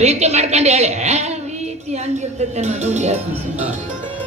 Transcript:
ಪ್ರೀತಿ ಮಾಡ್ಕೊಂಡು ಹೇಳಿ. ಪ್ರೀತಿ ಹೆಂಗಿರ್ತೈತೆ ಅನ್ನೋದು ಹೇಳ್ತೀನಿ.